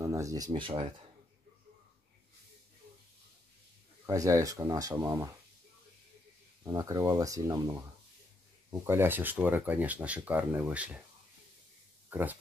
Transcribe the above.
Она здесь мешает. Хозяюшка наша мама. Она накрывала сильно много. У Коляси шторы, конечно, шикарные вышли. Как раз.